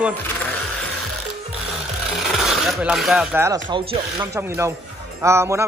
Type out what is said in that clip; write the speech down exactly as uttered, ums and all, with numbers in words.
Luôn. S mười lăm K giá là sáu triệu năm trăm nghìn đồng. À, một năm.